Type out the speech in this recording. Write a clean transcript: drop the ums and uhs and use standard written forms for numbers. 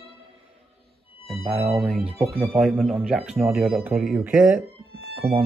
then by all means book an appointment on jacksonaudio.co.uk. Come on